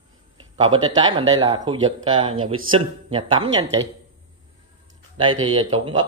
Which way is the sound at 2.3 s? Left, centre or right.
Right.